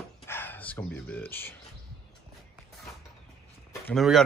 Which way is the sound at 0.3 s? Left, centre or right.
Centre.